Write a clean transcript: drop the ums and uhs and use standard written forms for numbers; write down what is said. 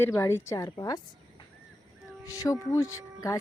বাড়ির চারপাশ সবুজ গাছ।